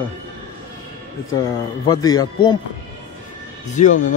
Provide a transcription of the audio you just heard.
Это воды от помп, сделаны.